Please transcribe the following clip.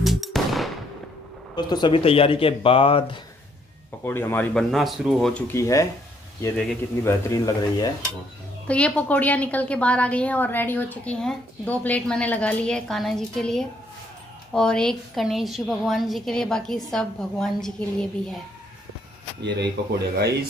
दोस्तों सभी तैयारी के बाद पकौड़ी हमारी बनना शुरू हो चुकी है। ये देखिए कितनी बेहतरीन लग रही है। तो ये पकौड़ियाँ निकल के बाहर आ गई हैं और रेडी हो चुकी हैं। 2 प्लेट मैंने लगा ली है कान्हा जी के लिए और एक गणेश जी भगवान जी के लिए, बाकी सब भगवान जी के लिए भी है। ये रही पकौड़े गाइस।